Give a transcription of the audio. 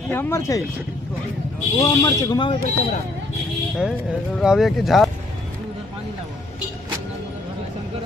ई हमर छै, वो हमर छै, घुमावे पर कैमरा। अब एक झाड़। उधर पानी लाओ।